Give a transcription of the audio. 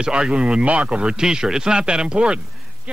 Arguing with Mark over a T-shirt. It's not that important.